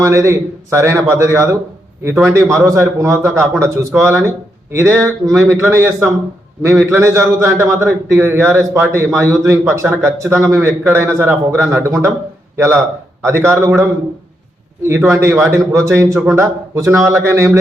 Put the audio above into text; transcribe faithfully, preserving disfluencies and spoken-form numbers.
అనేది సరైన పద్ధతి కాదు. ఇటువంటి మరోసారి పునరావృతం కాకుండా చూసుకోవాలని, ఇదే మేము ఇట్లనే చేస్తాం, మేము ఇట్లనే జరుగుతుందంటే మాత్రం టీఆర్ఎస్ పార్టీ మా యూత్ వింగ్ పక్షాన ఖచ్చితంగా మేము ఎక్కడైనా సరే ఆ ప్రోగ్రాన్ని అడ్డుకుంటాం. ఇలా అధికారులు కూడా ఇటువంటి వాటిని ప్రోత్సహించకుండా కూర్చున్న వాళ్ళకైనా ఏం లేదు.